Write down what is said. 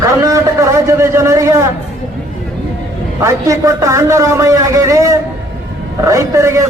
ಕರ್ನಾಟಕ ರಾಜ್ಯದ ಜನರಿಗೆ ಅಕ್ಕಿ ಕೊಟ್ಟ ಅನ್ನರಾಮಯ್ಯ ಆಗಿದೆ, ರೈತರಿಗೆ.